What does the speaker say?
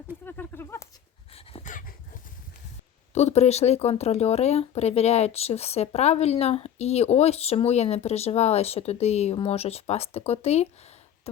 Тут прийшли контрольори, перевіряють, чи все правильно. І ось чому я не переживала, що туди можуть впасти коти.